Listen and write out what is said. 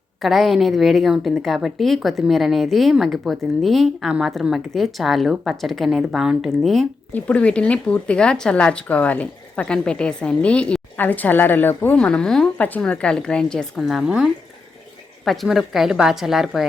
కడాయి అనేది వేడిగా ఉంటుంది కాబట్టి కొత్తిమీర అనేది మగ్గిపోతుంది. ఆ మాత్రం మగ్గితే చాలు, పచ్చడికి అనేది బాగుంటుంది. ఇప్పుడు వీటిని పూర్తిగా చల్లార్చుకోవాలి. పక్కన పెట్టేసేయండి. అవి చల్లారేలోపు మనము పచ్చిమిరపకాయలు గ్రైండ్ చేసుకుందాము. పచ్చిమిరపకాయలు బాగా చల్లారిపోయాయి.